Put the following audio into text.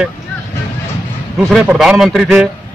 दूसरे प्रधानमंत्री थे।